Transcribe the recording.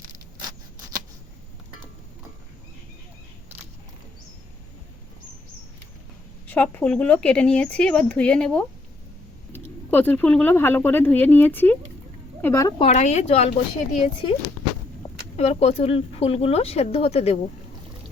সব ফুলগুলো কেটে নিয়েছি, এবার ধুয়ে নেব। কচুর ফুলগুলো ভালো করে ধুয়ে নিয়েছি। এবার কড়াইয়ে জল বসিয়ে দিয়েছি। এবার কচুর ফুলগুলো সেদ্ধ হতে দেব।